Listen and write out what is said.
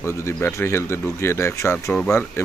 আমরা যদি ব্যাটারি হেলথে ঢুকি, এটা 118 বার।